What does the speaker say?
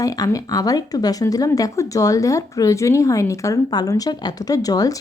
তাই আমি আবার একটু বেসন দিলাম। দেখো জল দেওয়ার প্রয়োজনই হয়নি, কারণ পালং শাক এতটা জল।